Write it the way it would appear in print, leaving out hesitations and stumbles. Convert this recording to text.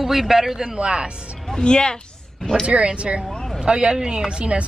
Will be better than last? Yes. What's your answer? Oh, you haven't even seen us.